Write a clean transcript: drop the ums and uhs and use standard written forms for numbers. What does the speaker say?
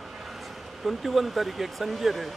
21 तारखेक सांजेर.